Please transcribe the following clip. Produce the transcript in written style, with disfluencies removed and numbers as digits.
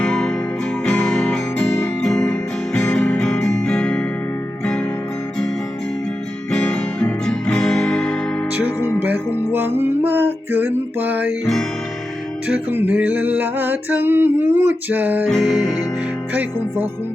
เธอคงแบกความหวังมากเกินไป เธอคงเหนื่อยและล้าทั้งหัวใจ ใครคงฝากความ